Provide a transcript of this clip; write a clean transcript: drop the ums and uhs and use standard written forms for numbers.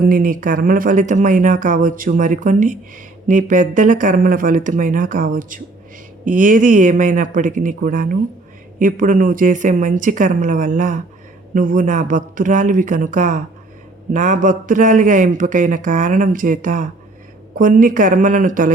కొన్ని నీ కర్మల ఫలితమైనా కావచ్చు, మరికొన్ని నీ పెద్దల కర్మల ఫలితమైనా కావచ్చు. ఏది ఏమైనప్పటికీ కూడాను ఇప్పుడు నువ్వు చేసే మంచి కర్మల వల్ల నువ్వు నా భక్తురాలివి కనుక, నా భక్తురాలిగా ఎంపికైన కారణం చేత కొన్ని కర్మలను.